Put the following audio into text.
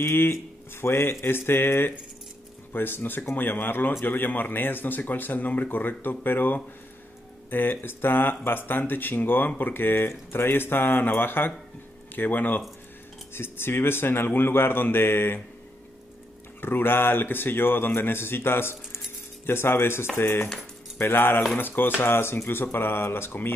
Y fue este, pues no sé cómo llamarlo, yo lo llamo arnés, no sé cuál sea el nombre correcto, pero está bastante chingón porque trae esta navaja que, bueno, si vives en algún lugar donde rural, qué sé yo, donde necesitas, ya sabes, pelar algunas cosas, incluso para las comidas.